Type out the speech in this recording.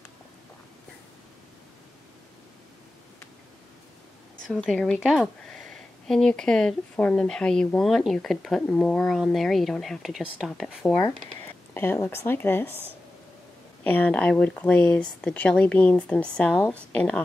So there we go. And you could form them how you want. You could put more on there. You don't have to just stop at 4. And it looks like this. And I would glaze the jelly beans themselves in a